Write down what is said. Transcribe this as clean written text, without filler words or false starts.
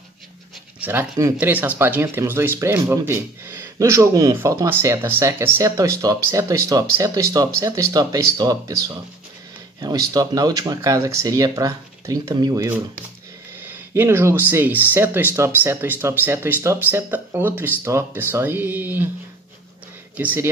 Será que em 3 raspadinhas temos 2 prêmios? Vamos ver. No jogo 1, falta uma seta. Será que é seta ou stop? Seta ou stop? Seta ou stop? Seta ou stop? É stop, pessoal. É um stop na última casa que seria para 30 mil euros. E no jogo 6, seta ou stop, seta ou stop, seta ou stop, seta, outro stop, pessoal. E que seria